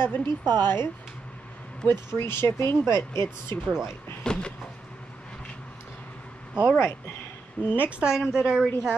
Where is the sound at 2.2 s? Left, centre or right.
Left.